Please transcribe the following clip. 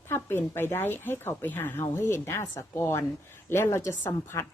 ถ้าเป็นไปได้ให้เขาไปหาเฮาให้เห็นหน้าสะกอนแล้วเราจะสัมผัส